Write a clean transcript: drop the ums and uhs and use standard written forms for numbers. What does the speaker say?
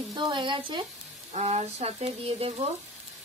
সিদ্ধ হয়ে গেছে। আর সাথে দিয়ে দেব।